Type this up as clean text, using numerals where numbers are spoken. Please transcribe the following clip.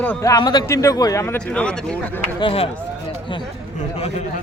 আমাদের টিমটা কই? আমাদের টিমটা, হ্যাঁ।